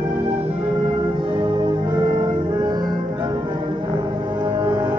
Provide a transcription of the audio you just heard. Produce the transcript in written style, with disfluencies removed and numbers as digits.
(no speech)